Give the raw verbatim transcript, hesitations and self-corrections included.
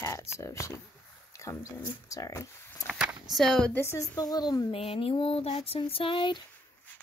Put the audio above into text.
Cat, so she comes in, sorry. So this is the little manual that's inside.